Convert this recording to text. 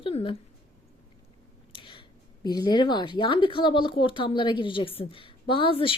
Mü? Birileri var. Yani bir kalabalık ortamlara gireceksin. Bazı